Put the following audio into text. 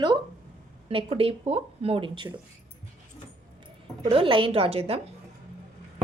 Neck deep 3 ఇంచులు. ఇప్పుడు line draw చేద్దాం.